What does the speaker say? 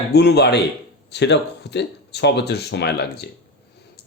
গুণ বাড়ে, সেটা হতে 6 বছর সময় লাগছে।